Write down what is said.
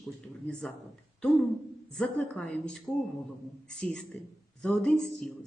Культурні заклади. Тому закликаю міського голову сісти за один стіл.